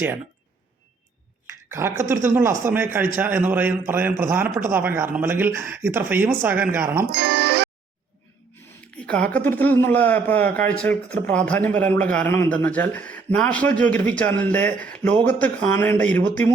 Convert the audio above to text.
കാക്കത്തുരുത്തിൽ നിന്നുള്ള അസ്തമയ കാഴ്ച എന്ന് പറയാൻ പ്രധാനപ്പെട്ടതാവാൻ കാരണം, അല്ലെങ്കിൽ ഇത്ര ഫേമസ് ആകാൻ കാരണം, ഈ കാക്കത്തുരുത്തിൽ നിന്നുള്ള കാഴ്ചകൾക്ക് ഇത്ര പ്രാധാന്യം വരാനുള്ള കാരണം എന്തെന്ന് വെച്ചാൽ, നാഷണൽ ജിയോഗ്രഫിക് ചാനലിന്റെ ലോകത്ത് കാണേണ്ട 23